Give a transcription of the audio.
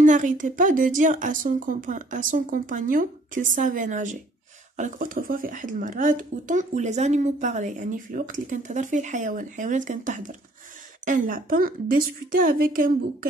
N'arrêtait pas de dire à son compagnon qu'il savait nager. قالك autrefois، في أحد المرات، au temps où les animaux parlaient، يعني في الوقت اللي كانت تهضر فيه الحيوانات كانت تهضر. Un lapin discutait avec un bouc.